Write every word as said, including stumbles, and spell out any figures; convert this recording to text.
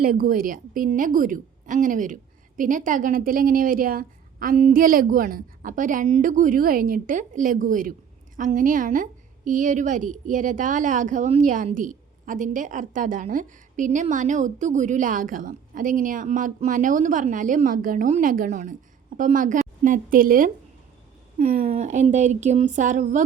ലഘു വരിക, പിന്നെ ഗുരു, അങ്ങനെ വരും. പിന്നെ തഗണത്തിൽ എങ്ങനെയാണ് വരിക? അന്ത്യലഘുവാണ്. അപ്പോൾ രണ്ട് ഗുരു കഴിഞ്ഞിട്ട് ലഘു വരും. അങ്ങനെയാണ് ഈ ഒരു വരി യരതാലാഘവം യാന്തി, അതിന്റെ അർത്ഥം അതാണ്. പിന്നെ മനൊത്തു ഗുരു ലാഘവം, അതെങ്ങനെയാണ്? മ മനോ എന്ന് പറഞ്ഞാൽ മഗണവും നഗണവുമാണ്. അപ്പോൾ മഗണത്തിൽ എന്തായിരിക്കും? സർവ.